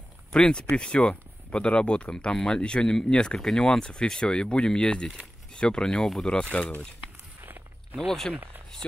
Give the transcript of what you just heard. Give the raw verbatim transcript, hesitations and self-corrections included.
В принципе, все по доработкам. Там еще несколько нюансов, и все. И будем ездить. Все про него буду рассказывать. Ну, в общем, все.